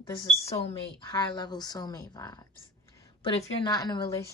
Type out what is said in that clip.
This is soulmate, high level soulmate vibes. But if you're not in a relationship,